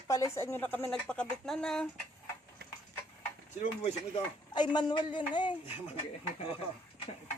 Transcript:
Pala sa inyo na kami nagpakabit na na. Sino ba bumisok nito? Ay, manual yun eh.